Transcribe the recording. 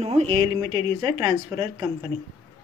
A Limited is a transferor company.